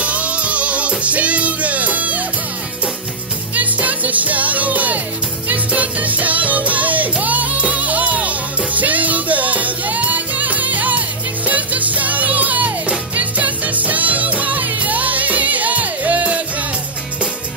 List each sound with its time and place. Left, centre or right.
0.0 s music: right
3.5 s music: right